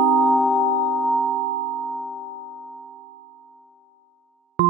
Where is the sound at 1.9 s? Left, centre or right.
Centre.